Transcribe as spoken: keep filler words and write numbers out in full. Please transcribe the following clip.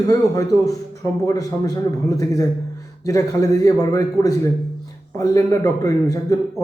হয়েও হয়তো সম্পর্কটা সামনাসামনি ভালো থেকে যায়, যেটা খালেদা জিয়া বারবারই করেছিলেন, পারলেন না ডক্টর ইউনূস। একজন।